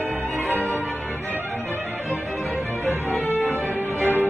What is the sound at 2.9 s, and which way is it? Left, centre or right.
Music, right.